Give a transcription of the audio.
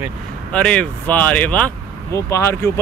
अरे वाह, अरे वाह, वो पहाड़ के ऊपर।